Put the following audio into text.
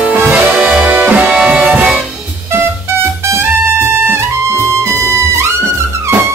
(no speech)